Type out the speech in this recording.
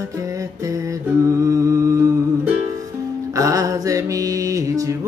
けてる。あぜ道。